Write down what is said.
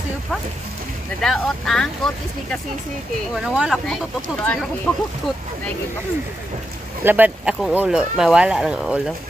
Pa? Nadaot ang kotis ni Kasisi kay. Oh, nawala ko tutot sige ko pakutot. Labad akong ulo, mawala lang ang ulo.